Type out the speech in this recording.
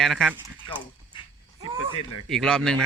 นะครับ 90% เลย อีกรอบหนึ่งนะ